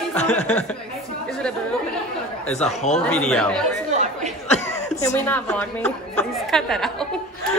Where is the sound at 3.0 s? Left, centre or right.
Centre.